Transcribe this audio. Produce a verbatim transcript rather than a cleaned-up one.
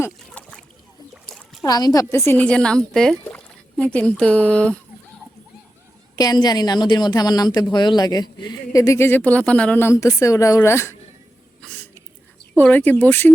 আর আমি ভাবতেছি নিজে নামতে, কিন্তু কেন জানি না নদীর মধ্যে আমার নামতে ভয়ও লাগে। এদিকে যে পোলাপান আরো নামতেছে, ওরা ওরা ওরা কি বসি।